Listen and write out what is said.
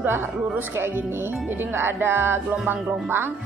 Udah lurus kayak gini, jadi nggak ada gelombang-gelombang.